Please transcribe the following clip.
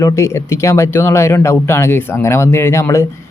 എത്തിക്കാൻ പറ്റുമോ എന്നുള്ള കാര്യം ഡൗട്ടാണ് ഗൈസ്. അങ്ങനെ വന്നു കഴിഞ്ഞാൽ നമ്മൾ